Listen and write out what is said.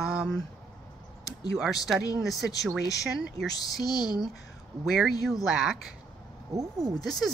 You are studying the situation. You're seeing where you lack. Ooh, this is